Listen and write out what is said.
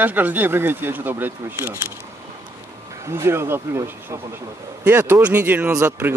Каждый день прыгать, я что-то, блядь, вообще нахуй. Неделю назад прыгал вообще, сейчас вообще. Я тоже неделю назад прыгал.